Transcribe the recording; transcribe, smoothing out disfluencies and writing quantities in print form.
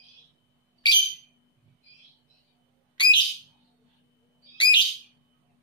(no speech)